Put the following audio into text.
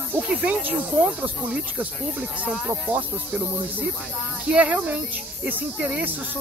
O que vem de encontro às políticas públicas que são propostas pelo município, que é realmente esse interesse